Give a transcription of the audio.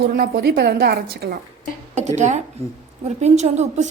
ஊறுனா போதும். இப்போ அதை வந்து அரைச்சிக்கலாம். எடுத்துட்டேன். ஒரு பிஞ்ச் வந்து உப்பு.